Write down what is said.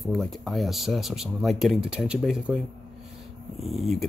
For like ISS or something, like getting detention basically. You get.